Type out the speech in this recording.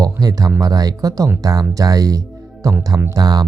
บอกให้ทำอะไรก็ต้องตามใจ ต้องทำตาม